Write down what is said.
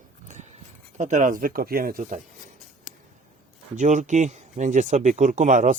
To teraz wykopiemy tutaj dziurki. Będzie sobie kurkuma rosła.